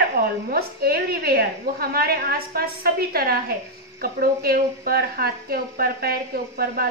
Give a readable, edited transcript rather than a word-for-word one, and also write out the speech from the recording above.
Almost everywhere. वो हमारे आसपास सभी तरह है, कपड़ों के ऊपर, हाथ के ऊपर, पैर के ऊपर, बालों।